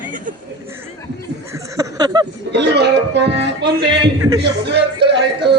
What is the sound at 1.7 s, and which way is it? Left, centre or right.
Speech, centre.